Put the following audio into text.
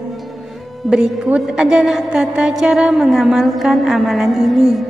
Berikut adalah tata cara mengamalkan amalan ini.